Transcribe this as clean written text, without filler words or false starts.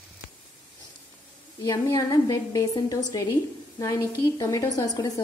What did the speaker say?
யம்மியான bread passion toast ready. நான் இன்னைக்கு tomato sauce கூட.